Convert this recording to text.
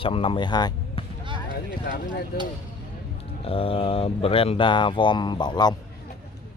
152. Brenda Vom Bảo Long.